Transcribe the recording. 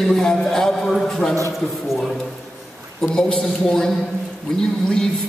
You have ever dreamt before. But most important, when you leave